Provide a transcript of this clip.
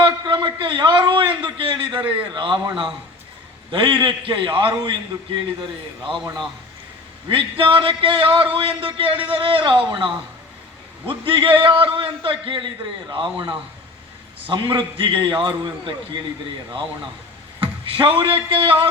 ಪರಾಕ್ರಮಕ್ಕೆ ಯಾರು ಎಂದು ಕೇಳಿದರೆ ರಾವಣ, ಧೈರ್ಯಕ್ಕೆ ಯಾರು ಎಂದು ಕೇಳಿದರೆ ರಾವಣ, ವಿಜ್ಞಾನಕ್ಕೆ ಯಾರು ಎಂದು ಕೇಳಿದರೆ ರಾವಣ, ಬುದ್ಧಿಗೆ ಯಾರು ಅಂತ ಕೇಳಿದರೆ ರಾವಣ, ಸಮೃದ್ಧಿಗೆ ಯಾರು ಅಂತ ಕೇಳಿದರೆ ರಾವಣ, ಶೌರ್ಯಕ್ಕೆ ಯಾರು.